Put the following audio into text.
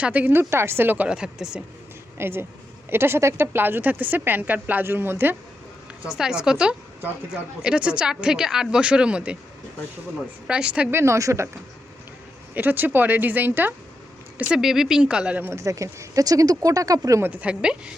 সাথে কিন্তু টার্সেলও করা থাকতেছে। এই যে এটার সাথে একটা প্লাজো থাকতেছে, প্যান কার্ড প্লাজোর মধ্যে। সাইজ কত? এটা হচ্ছে 4 থেকে 8 বছরের মধ্যে। প্রাইস থাকবে 900 টাকা। এটা হচ্ছে পরের ডিজাইনটা, এটা হচ্ছে বেবি পিঙ্ক কালারের মধ্যে দেখেন। এটা হচ্ছে কিন্তু কোটা কাপড়ের মধ্যে থাকবে।